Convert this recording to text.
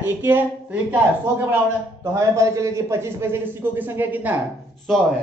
एक ही है तो ये क्या है, 100 के बराबर है। तो हमें पता चलेगा कि 25 पैसे के सिक्कों की संख्या कितना है, 100 है।